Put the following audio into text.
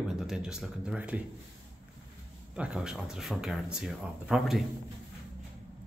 Window then just looking directly back out onto the front gardens here of the property.